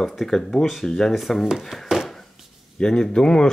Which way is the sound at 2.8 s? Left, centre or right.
Centre.